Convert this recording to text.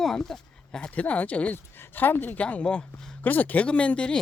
합니다. 야, 대단하죠. 사람들이 그냥 뭐 그래서 개그맨들이.